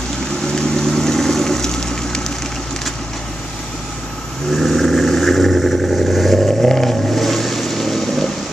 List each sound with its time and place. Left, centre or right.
0.6 s vehicle: centre
4.5 s vehicle: centre